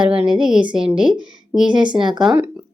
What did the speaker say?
అనేది గీసేయండి. గీసేసినాక.